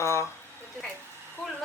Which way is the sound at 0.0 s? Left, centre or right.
Left.